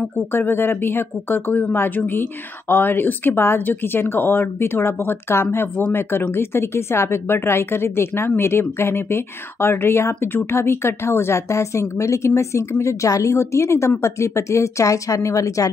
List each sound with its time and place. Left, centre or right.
0.3 s speech: left